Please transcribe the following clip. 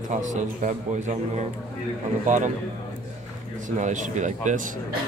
Toss those bad boys on there on the bottom. So now they should be like this.